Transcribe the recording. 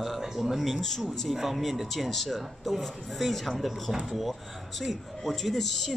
我们民宿这一方面的建设都非常的蓬勃，所以我觉得现。